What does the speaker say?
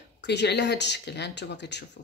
كيجي على هذا الشكل، ها نتوما كتشوفوا.